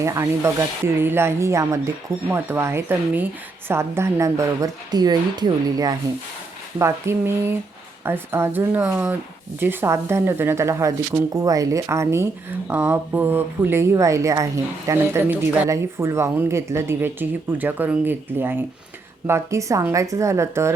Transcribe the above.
आणि बघा, तिळीलाही यामध्ये खूप महत्त्व आहे, तर मी 7 धान्यांबरोबर तीळही ठेवलेले आहे. बाकी मी अजून जे 7 धान्य होते ना, त्याला हळदी कुंकू वाहिले आणि फुलेही वाहिले आहे. त्यानंतर मी दिव्यालाही फुल वाहून घेतलं, दिव्याचीही पूजा करून घेतली आहे. बाकी सांगायचं झालं तर.